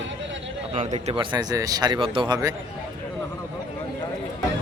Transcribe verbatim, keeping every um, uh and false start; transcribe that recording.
আপনারা দেখতে পাচ্ছেন যে সারিবদ্ধভাবে।